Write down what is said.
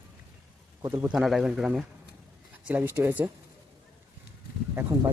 কোতুলপুর থানার রায়গঞ্জ গ্রামে শিলাবৃষ্টি হয়েছে। এখন।